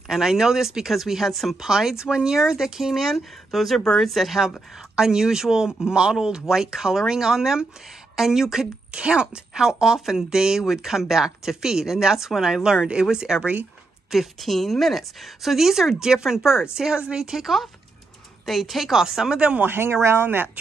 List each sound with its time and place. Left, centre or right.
0.1 s a woman's voice: centre
1.7 s a woman's voice: centre
4.1 s a woman's voice: centre
14.1 s a woman's voice: centre
19.6 s speech: right